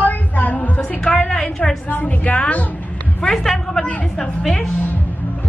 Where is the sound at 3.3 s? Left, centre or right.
Centre.